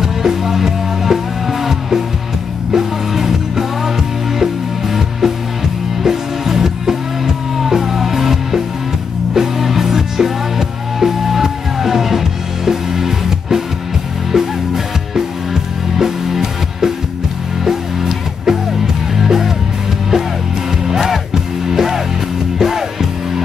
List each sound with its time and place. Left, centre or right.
0.0 s music: centre
16.0 s music: centre
20.9 s music: centre